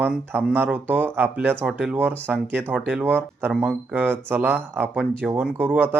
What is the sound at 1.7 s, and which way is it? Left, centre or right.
Speech, centre.